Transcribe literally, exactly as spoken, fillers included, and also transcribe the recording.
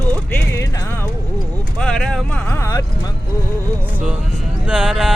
చూపినావు పరమాత్మకు. సుందర.